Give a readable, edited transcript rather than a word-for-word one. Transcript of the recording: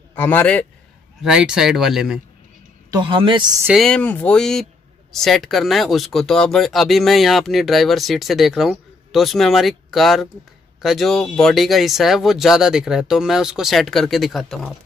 हमारे right side वाले में, तो हमें सेम वही सेट करना है उसको। तो अब अभी मैं यहाँ अपनी ड्राइवर सीट से देख रहा हूँ तो उसमें हमारी कार का जो बॉडी का हिस्सा है वो ज़्यादा दिख रहा है, तो मैं उसको सेट करके दिखाता हूँ आपको।